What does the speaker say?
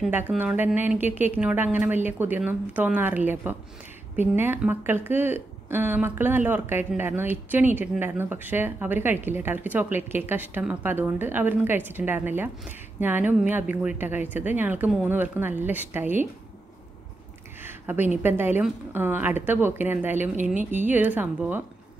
ഉണ്ടാക്കുന്നതുകൊണ്ട് തന്നെ എനിക്ക് കേക്കിനോട് അങ്ങനെ വലിയ കൊതിയൊന്നും തോന്നാറില്ല. അപ്പോൾ പിന്നെ മക്കൾ നല്ല ഉറക്കമായിട്ടുണ്ടായിരുന്നു, ഇച്ച എണീറ്റിട്ടുണ്ടായിരുന്നു. പക്ഷേ അവർ കഴിക്കില്ല കേട്ടോ, അവർക്ക് ചോക്ലേറ്റ് കേക്ക് ഇഷ്ടം. അപ്പോൾ അതുകൊണ്ട് അവരൊന്നും കഴിച്ചിട്ടുണ്ടായിരുന്നില്ല. ഞാനും ഉമ്മയും അബിയും കൂടിയിട്ടാണ് കഴിച്ചത്. ഞങ്ങൾക്ക് 3 പേർക്കും നല്ല ഇഷ്ടമായി. അപ്പോൾ ഇനിയിപ്പോൾ എന്തായാലും അടുത്ത പോക്കിന് എന്തായാലും ഇനി ഈ ഒരു സംഭവം.